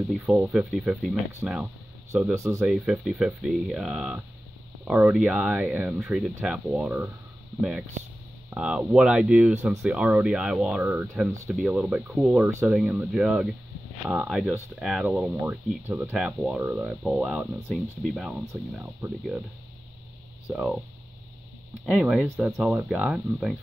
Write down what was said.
The full 50-50 mix now. So this is a 50-50 RODI and treated tap water mix. What I do, since the RODI water tends to be a little bit cooler sitting in the jug, I just add a little more heat to the tap water that I pull out, and it seems to be balancing it out pretty good. So anyways, that's all I've got, and thanks.